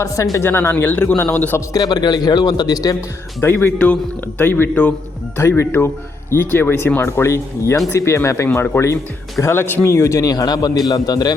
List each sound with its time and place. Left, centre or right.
0.4 s speech: left
1.7 s a man's voice: left
3.4 s speech: left
5.4 s speech: left
9.4 s speech: left
10.2 s a man's voice: left